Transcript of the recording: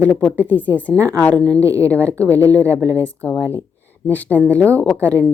అందులో పొట్టు తీసేసిన 6 నుండి 7 వరకు వెల్లుల్లి రెబ్బలు వేసుకోవాలి. నెక్స్ట్ అందులో ఒక 2